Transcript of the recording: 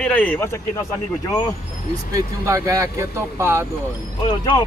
Mira aí, mostra aqui nosso amigo John. O espetinho da Gaia aqui é topado, olha. Ô, John,